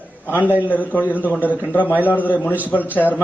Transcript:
ஆன்லைனில் இருந்து கொண்டிருக்கின்ற மயிலாடுதுறை முனிசிபல் சேர்மன்.